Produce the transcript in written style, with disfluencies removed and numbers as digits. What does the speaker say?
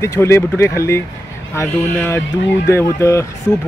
ते छोले भटुरे खाल्ले, अजून दूध होतं, सूप.